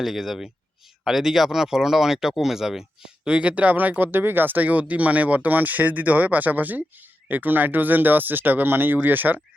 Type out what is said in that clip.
লেগে যাবে, আর এদিকে আপনার ফলনটা অনেকটা কমে যাবে। তো এই ক্ষেত্রে আপনাকে করতে হবে, গাছটাকে অতি মানে বর্তমান সেচ দিতে হবে, পাশাপাশি একটু নাইট্রোজেন দেওয়ার চেষ্টা করবে, মানে ইউরিয়া সার।